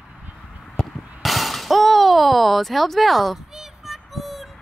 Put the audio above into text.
Oh, het helpt wel.